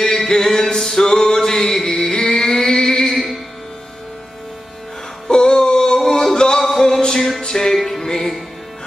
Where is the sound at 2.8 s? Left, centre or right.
Centre.